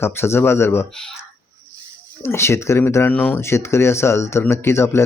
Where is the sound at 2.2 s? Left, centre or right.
Left.